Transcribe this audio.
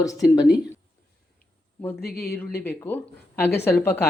ತೋರಿಸ್ತೀನಿ ಬನ್ನಿ. ಮೊದಲಿಗೆ ಈರುಳ್ಳಿ ಬೇಕು, ಹಾಗೆ ಸ್ವಲ್ಪ.